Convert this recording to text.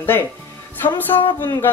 3, 4분간.